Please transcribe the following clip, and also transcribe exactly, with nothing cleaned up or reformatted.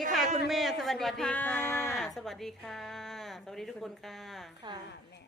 ค่ะคุณแม่สวัสดีค่ะ สวัสดีค่ะ สวัสดีทุกคนค่ะ ค่ะ แม่